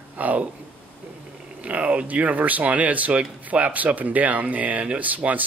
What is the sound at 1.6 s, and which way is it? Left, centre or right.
A man's voice, right.